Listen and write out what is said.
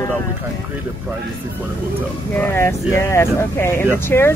So that we can create the privacy for the hotel. Yes, yes. Okay, and the chairs.